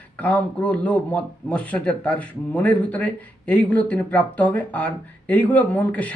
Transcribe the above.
কাম, ক্রোধ, লোভ, মৎসর্য তার মনের ভিতরে এইগুলো তিনি প্রাপ্ত হবে। আর এইগুলো মনকে।